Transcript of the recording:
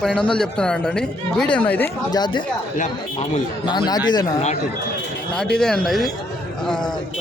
1200 చెప్తున్నారంటండి. బీడేమన్నా ఇది జాతి? మామూలు. నాటిదేనా? నాటిదే అండి ఇది.